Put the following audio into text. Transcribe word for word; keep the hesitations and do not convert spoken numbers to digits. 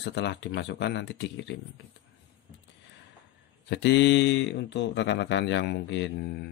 Setelah dimasukkan nanti dikirim gitu. Jadi untuk rekan-rekan yang mungkin.